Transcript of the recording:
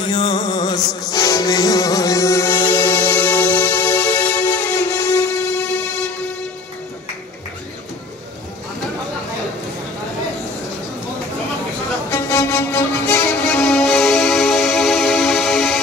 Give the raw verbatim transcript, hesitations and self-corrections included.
نیاز می‌آید.